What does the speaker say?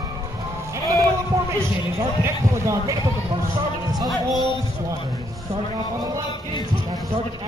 And in the middle of the formation is our cadet color guard made up of the first sergeants of all the squadrons. Starting off on the left is Staff Sergeant.